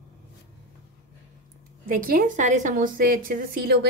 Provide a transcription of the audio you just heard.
देखिए सारे समोसे अच्छे से सील हो गए।